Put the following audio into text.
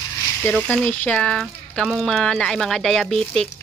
Pero kani siya kamong mga naay mga diabetic.